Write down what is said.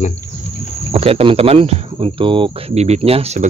Oke teman-teman, untuk bibitnya.